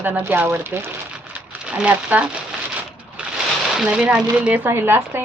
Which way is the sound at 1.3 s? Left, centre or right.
Centre.